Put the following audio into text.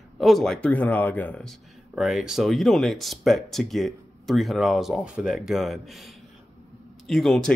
Those are like $300 guns, right? So you don't expect to get $300 off of that gun. You're going to take